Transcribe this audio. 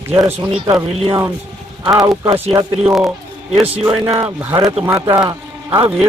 જ્યારે સુનીતા વિલિયમ્સ, આ અવકાશ યાત્રીઓ, એ સિવાયના ભારત માતા, આ.